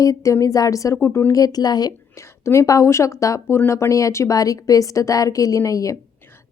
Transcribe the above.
साहित्य मी जाडसर कुटून घेतलं आहे. तुम्ही पाहू शकता पूर्णपणे याची बारीक पेस्ट तयार केली नाही आहे.